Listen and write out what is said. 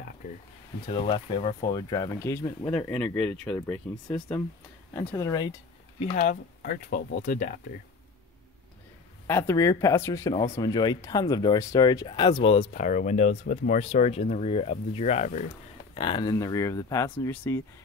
Adapter. And to the left we have our forward drive engagement with our integrated trailer braking system. And to the right we have our 12-volt adapter. At the rear, passengers can also enjoy tons of door storage as well as power windows with more storage in the rear of the driver and in the rear of the passenger seat.